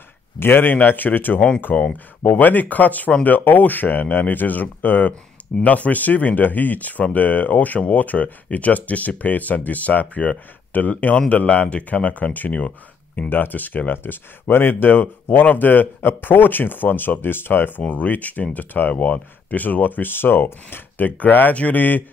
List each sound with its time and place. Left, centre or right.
0.4 s speech: left
1.7 s speech: left
13.3 s speech: left
21.2 s speech: left